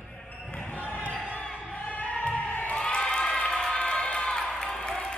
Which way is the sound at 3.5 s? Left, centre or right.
Centre.